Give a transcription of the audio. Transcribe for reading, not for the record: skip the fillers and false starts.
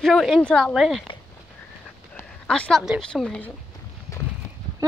Threw it into that lake. I snapped it for some reason.